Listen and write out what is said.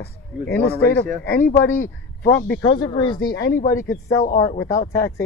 In the state of anybody from, because of RISD, anybody could sell art without taxation.